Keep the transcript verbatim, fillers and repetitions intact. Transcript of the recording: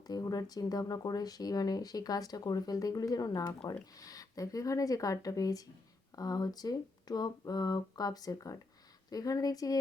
হুটহাট চিন্তা ভাবনা করে সেই মানে সেই কাজটা করে ফেলতে, এগুলো যেন না করে। দেখো, এখানে যে কার্ডটা পেয়েছি হচ্ছে টু অফ কাপসের কার্ড। তো এখানে দেখছি যে।